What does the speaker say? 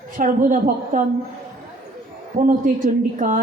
সর্বদা ভক্তান প্রণতে চণ্ডিকা।